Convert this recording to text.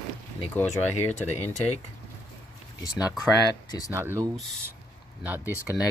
And it goes right here to the intake. It's not cracked, it's not loose, not disconnected.